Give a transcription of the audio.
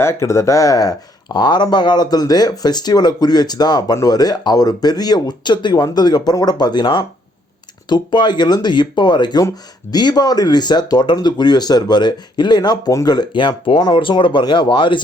கிட்டத்தட்ட ஆரம்ப காலத்துலேருந்தே ஃபெஸ்டிவலை குறி வச்சு தான் பண்ணுவார். அவர் பெரிய உச்சத்துக்கு வந்ததுக்கப்புறம் கூட பார்த்தீங்கன்னா துப்பாக்கியிலேருந்து இப்போ வரைக்கும் தீபாவளி ரிலீஸை தொடர்ந்து குறி வச்சு தான் இருப்பார். இல்லைன்னா பொங்கல். ஏன் போன வருஷம் கூட பாருங்கள், வாரிசு.